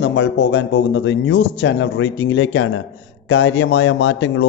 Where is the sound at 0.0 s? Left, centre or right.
Left.